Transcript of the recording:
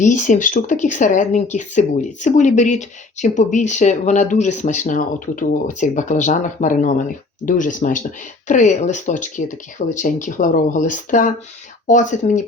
8 штук таких середненьких цибулі. Цибулі беріть чим побільше, вона дуже смачна отут у цих баклажанах маринованих. Дуже смачно. Три листочки таких величеньких лаврового листа. Оцет мені.